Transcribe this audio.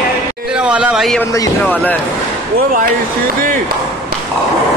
जीतने वाला भाई, ये बंदा जीतने वाला है। ओ भाई सीधी।